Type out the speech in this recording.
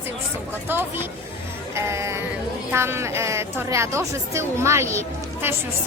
Już są gotowi. Tam toreadorzy z tyłu mali też już są.